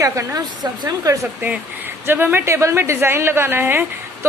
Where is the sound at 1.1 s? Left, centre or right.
Right.